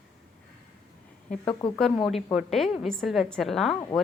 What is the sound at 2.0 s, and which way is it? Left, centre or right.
A woman's voice, centre.